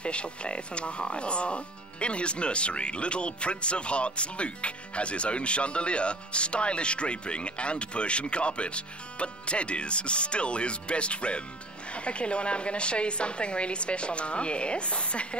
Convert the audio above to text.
Special place in my heart. Aww. In his nursery, little Prince of Hearts Luke has his own chandelier, stylish draping and Persian carpet. But Teddy's still his best friend. Okay, Lorna, I'm going to show you something really special now. Yes.